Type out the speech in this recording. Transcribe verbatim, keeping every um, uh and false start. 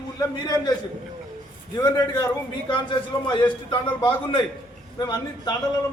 ఊళ్ళో మీరేం చేసారు? జీవన్ రెడ్డి గారు, మీ కాన్స్టిట్యూన్సీలో మా ఎస్టీ తాండాలు బాగున్నాయి. మేము అన్ని తాండాలలో.